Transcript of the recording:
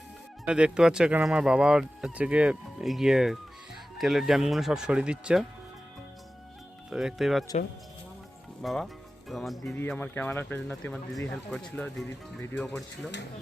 দেখতে পাচ্ছ এখানে আমার বাবা হচ্ছে গিয়ে তেলের ড্যামগুলো সব সরিয়ে দিচ্ছে। তো দেখতেই পাচ্ছ বাবা। তো আমার দিদি আমার ক্যামেরার পেছনে আমার দিদি হেল্প করছিল, দিদি ভিডিও করছিল।